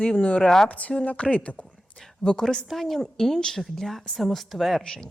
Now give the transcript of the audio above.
Реакцією на критику, використанням інших для самоствердження.